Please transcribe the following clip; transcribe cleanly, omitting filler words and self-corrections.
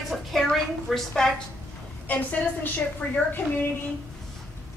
Of caring, respect, and citizenship for your community.